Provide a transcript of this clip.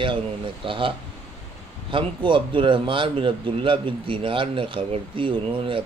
उन्होंने कहा, हमको अब्दुर्रहमान बिन अब्दुल्ला बिन दीनार ने खबर दी, उन्होंने।